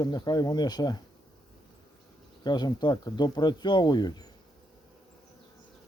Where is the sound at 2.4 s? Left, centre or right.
Centre.